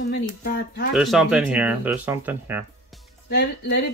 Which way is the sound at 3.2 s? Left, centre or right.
Left.